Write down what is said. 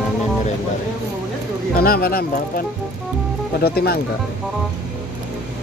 May merienda rin. Nambah, nambah. Padoti mangga.